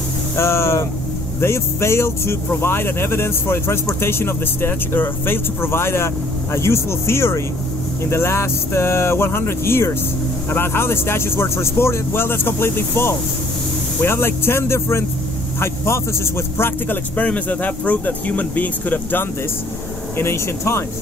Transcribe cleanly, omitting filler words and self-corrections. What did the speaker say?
They have failed to provide an evidence for the transportation of the statue, or failed to provide a useful theory in the last 100 years about how the statues were transported. Well, that's completely false. We have like 10 different hypotheses with practical experiments that have proved that human beings could have done this in ancient times.